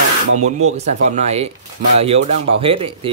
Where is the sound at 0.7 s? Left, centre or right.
Right.